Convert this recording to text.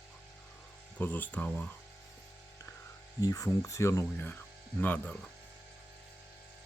Pozostała i funkcjonuje nadal.